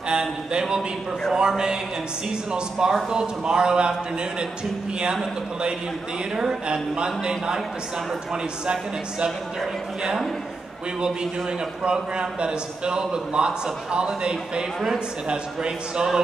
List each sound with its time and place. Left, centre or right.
0.1 s a man's voice: centre
2.5 s a man's voice: centre
5.1 s a man's voice: centre
11.8 s a man's voice: centre